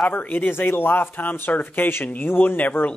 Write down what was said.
It is a lifetime certification. You will never